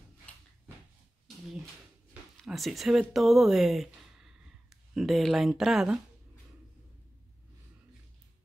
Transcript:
Y así se ve todo de la entrada.